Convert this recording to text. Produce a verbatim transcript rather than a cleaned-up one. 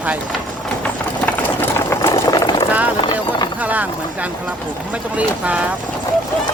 ภัย ช้าหรือเร็วก็ถึงท่าล่างเหมือนกันครับผมไม่ต้องรีบครับ